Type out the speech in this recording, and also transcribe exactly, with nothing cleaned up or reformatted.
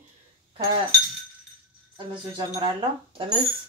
ከጥምዙ ጀምራለሁ። ጥምዝ።